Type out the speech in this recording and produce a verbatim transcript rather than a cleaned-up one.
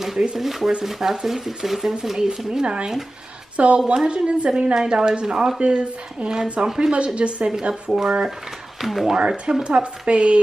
seventy-three, seventy-four, seventy-five, seventy-six, seventy-seven, seventy-eight, seventy-nine. So one hundred seventy-nine dollars in office. And so I'm pretty much just saving up for more tabletop space.